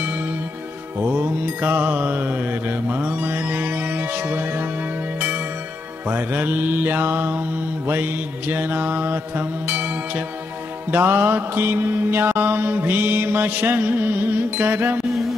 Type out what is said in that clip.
ओङ्कारममलेश्वरम्। परल्यां वैद्यनाथं च डाकिन्यां भीमशङ्करम्।